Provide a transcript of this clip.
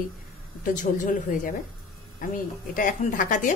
একটু ঝোল ঝোল হয়ে যাবে। আমি এটা এখন ঢাকা দিয়ে।